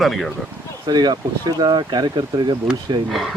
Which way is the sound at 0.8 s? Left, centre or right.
Right.